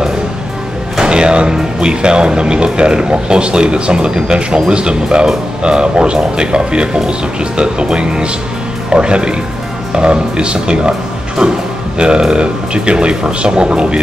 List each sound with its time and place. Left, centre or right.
0.9 s speech: right